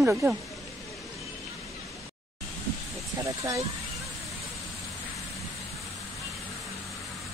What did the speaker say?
Go. Let's have a try.